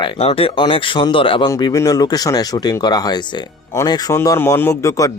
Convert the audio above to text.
নাটকটি অনেক সুন্দর এবং বিভিন্ন লোকেশনে শুটিং করা হয়েছে। অনেক সুন্দর মনমুগ্ধকর।